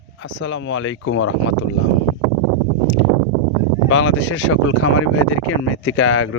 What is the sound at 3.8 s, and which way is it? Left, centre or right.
Speech, left.